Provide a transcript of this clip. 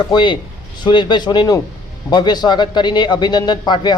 કોએ સુરેશભાઈ સોનીનું ભવ્ય સ્વાગત કરીને અભિનંદન પાઠવ્યા.